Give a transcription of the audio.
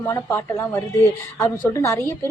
பாட்டெல்லாம் வருது அப்படின்னு சொல்லிட்டு நிறைய பேர்.